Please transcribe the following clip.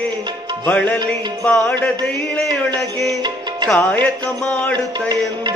ಬಳಲಿ ಬಾಡದೆ ಇಳೆಯೊಳಗೆ ಕಾಯಕ ಮಾಡುತ್ತ.